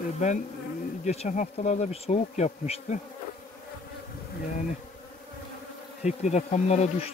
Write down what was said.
Ben geçen haftalarda bir soğuk yapmıştı. Yani tekli rakamlara düştü.